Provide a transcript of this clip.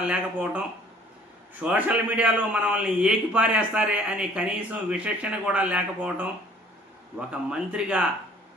లేకపోవటం, సోషల్ మీడియాలో మనల్ని ఏకిపారేస్తారే అని కనీసం విచక్షణ కూడా లేకపోవటం, ఒక మంత్రిగా.